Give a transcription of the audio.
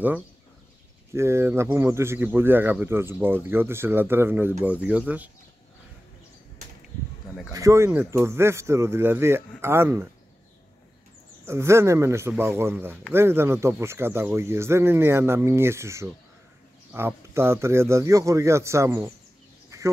Εδώ. Και να πούμε ότι είσαι και πολύ αγαπητός στους Μπαουδιώτες, σε λατρεύουν όλοι οι Μπαουδιώτες. Ποιο είναι το δεύτερο, δηλαδή, αν δεν έμενε στον Παγώνδα, δεν ήταν ο τόπος καταγωγής, δεν είναι οι αναμνήσεις σου, από τα 32 χωριά Τσάμου, ποιο